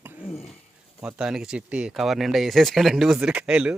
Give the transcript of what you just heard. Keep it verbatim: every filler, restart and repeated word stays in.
మొత్తానికి చిట్టి కవర్ నిండా వేసేసాడండి ఉసిరికాయలు.